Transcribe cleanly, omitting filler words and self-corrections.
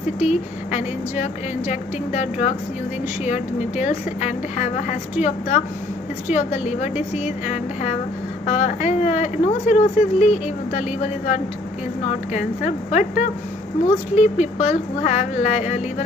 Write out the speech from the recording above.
And injecting the drugs using shared needles, and have a history of the liver disease, and have no cirrhosis if the liver is not cancer, but mostly people who have liver.